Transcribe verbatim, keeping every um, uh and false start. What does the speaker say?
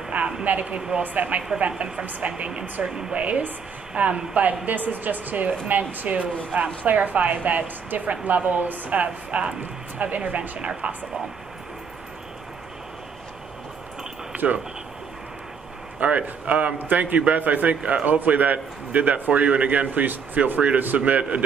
um, Medicaid rules that might prevent them from spending in certain ways. Um, but this is just to meant to um, clarify that different levels of, um, of intervention are possible. So, all right. Um, thank you, Beth. I think uh, hopefully that did that for you. And again, please feel free to submit.